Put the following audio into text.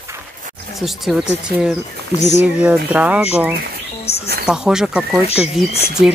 Слушайте, вот эти деревья драго, похоже, какой-то вид дерева.